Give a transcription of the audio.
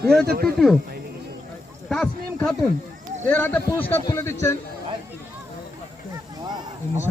এ হচ্ছে তৃতীয় তাসনিম খাতুন, এর হাতে পুরস্কার তুলে দিচ্ছেন।